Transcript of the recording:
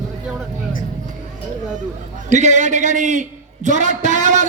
ठीक आहे, या ठिकाणी जोरात टाळ्या.